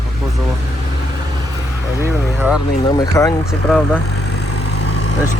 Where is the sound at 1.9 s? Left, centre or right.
Centre.